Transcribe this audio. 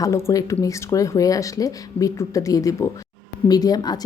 ভালো করে একটু মিক্সড করে হয়ে আসলে বিটরুটটা দিয়ে দিব। মিডিয়াম আঁচে।